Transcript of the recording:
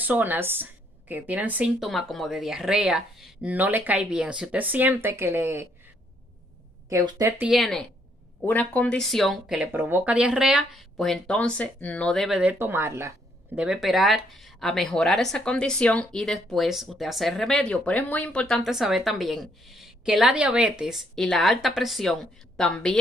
Personas que tienen síntomas como de diarrea, no le cae bien. Si usted siente que usted tiene una condición que le provoca diarrea, pues entonces no debe de tomarla. Debe esperar a mejorar esa condición y después usted hace el remedio. Pero es muy importante saber también que la diabetes y la alta presión también